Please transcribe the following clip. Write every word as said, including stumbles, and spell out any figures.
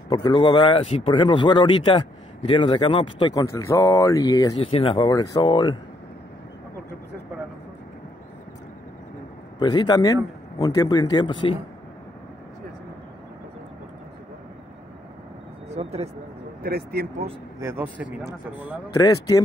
Porque luego habrá, si por ejemplo fuera ahorita, dirían los de acá, no, pues estoy contra el sol y ellos tienen a favor del sol. No, porque pues es para los dos. Pues sí, también, un tiempo y un tiempo, sí. Sí, así no. Son tres, tres tiempos de doce minutos. Tres tiempos.